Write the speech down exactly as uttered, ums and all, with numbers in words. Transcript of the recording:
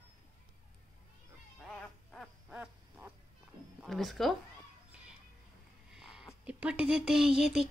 अब इसको लिपट देते हैं। ये देख।